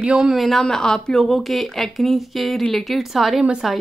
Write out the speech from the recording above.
Video में ना मैं आप लोगों के एक्नी के रिलेटेड सारे मसाइल।